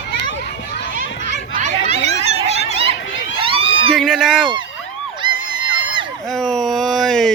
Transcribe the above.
ยิงได้แล้ว โอ้ย